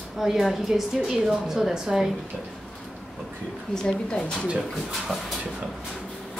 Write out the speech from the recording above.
Oh yeah, he can still eat lor, so that's why. Okay. His appetite is still Check the heart, check heart.